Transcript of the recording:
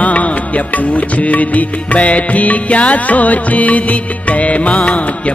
क्या पूछ दी बैठी क्या सोच दी, कै माँ क्या।